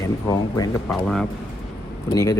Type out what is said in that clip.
วนของแขวนกระเป๋านะครับ ตัวนี้ก็จะ